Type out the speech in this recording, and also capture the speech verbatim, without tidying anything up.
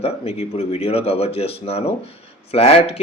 మీకు ఇప్పుడు వీడియోలో కవర్ చేస్తున్నాను. ఫ్లాట్కి.